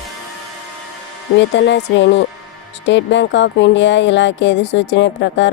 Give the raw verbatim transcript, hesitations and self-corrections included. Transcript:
ವೇತನ ಶ್ರೇಣಿ: state bank of India ಇಲಾಖೆ ಅಧಿಸೂಚನೆ ಪ್ರಕಾರ.